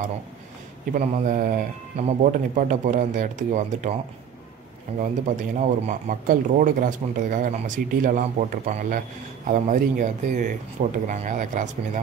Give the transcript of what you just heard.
மாறும். இப்போ நம்ம போட்டை நிப்பாட்ட போகிற அந்த இடத்துக்கு வந்துட்டோம். அங்கே வந்து பார்த்திங்கன்னா ஒரு மக்கள் ரோடு கிராஸ் பண்ணுறதுக்காக நம்ம சிட்டிலலாம் போட்டிருப்பாங்கள்ல, அதை மாதிரி இங்கே வந்து போட்டிருக்குறாங்க. அதை கிராஸ் பண்ணி தான்.